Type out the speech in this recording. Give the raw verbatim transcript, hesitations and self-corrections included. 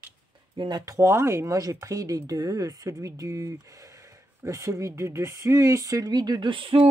Il y en a trois et moi j'ai pris les deux, celui du, celui de dessus et celui de dessous.